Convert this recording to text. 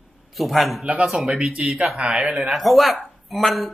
สุพรรณ แล้วก็ส่งไปบีจีก็หายไปเลยนะ เพราะว่ามัน